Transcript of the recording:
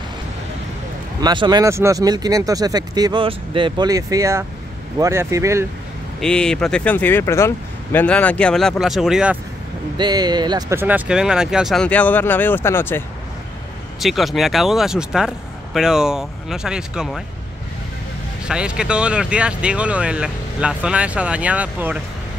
Más o menos unos 1.500 efectivos de policía, Guardia Civil y Protección Civil, perdón, vendrán aquí a velar por la seguridad de las personas que vengan aquí al Santiago Bernabéu esta noche. Chicos, me acabo de asustar, pero no sabéis cómo, ¿eh? Sabéis que todos los días digo lo de la zona esa dañada por